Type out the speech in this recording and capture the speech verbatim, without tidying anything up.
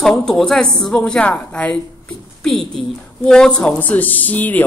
虫躲在石缝下来避敌，涡虫是溪流。